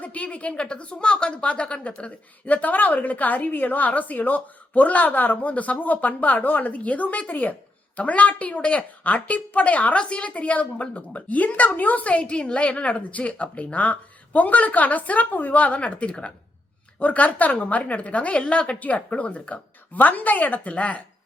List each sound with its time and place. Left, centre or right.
0.0 s a woman's voice: left